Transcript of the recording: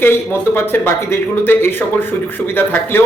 মধ্যপ্রাচ্যের বাকি দেশগুলোতে এই সকল সুযোগ সুবিধা থাকলেও।